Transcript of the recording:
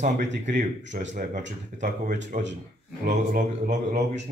Sam biti kriv što je slep, znači da je tako već rođen. Logično.